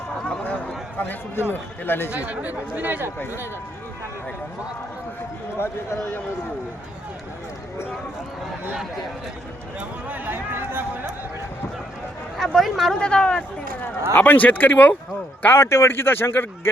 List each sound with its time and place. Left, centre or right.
0.4 s a sound: left
0.9 s a man's voice: left
2.1 s speech: right
5.5 s a man's voice: left
10.1 s speech: right
12.4 s speech: centre
13.0 s speech: centre; by 14.9 s left
15.5 s speech: left